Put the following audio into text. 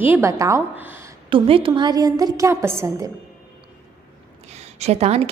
ये बताओ तुम्हें तुम्हारे अंदर क्या पसंद है? शैतान।